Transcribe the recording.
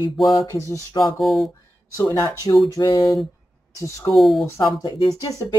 Work is a struggle, sorting out children to school or something. There's just a